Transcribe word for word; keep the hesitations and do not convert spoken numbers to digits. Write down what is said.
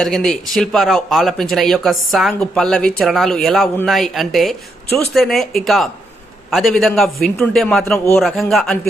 జరిగింది. శిల్పారావు ఆలపించిన ఈ యొక్క సాంగ్ పల్లవి చరణాలు ఎలా ఉన్నాయి అంటే చూస్తేనే ఇక అదేవిధంగా వింటుంటే మాత్రం ఓ రకంగా అనిపిస్తుంది.